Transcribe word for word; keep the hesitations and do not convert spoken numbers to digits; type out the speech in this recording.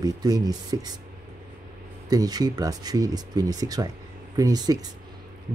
Be twenty-six. twenty-three plus three is twenty-six, right? twenty-six.